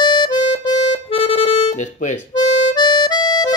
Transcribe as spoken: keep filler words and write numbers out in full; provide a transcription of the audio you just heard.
Después.